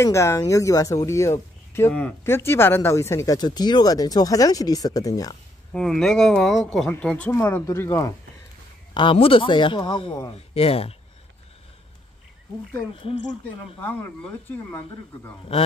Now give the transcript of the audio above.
강 여기 와서 우리 벽지 바른다고 있으니까 저 뒤로 가더니 저 화장실이 있었거든요. 내가 와갖고 한 돈 1,000만 원 드리가. 아, 묻었어요? 하고. 예. 불 때는, 군불 때는 방을 멋지게 만들었거든.